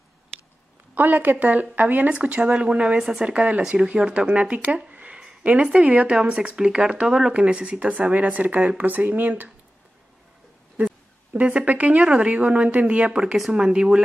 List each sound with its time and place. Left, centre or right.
0.9 s speech: right
2.1 s speech: right
3.0 s speech: centre
3.3 s speech: right
7.3 s speech: right
10.8 s music: right
11.3 s speech: right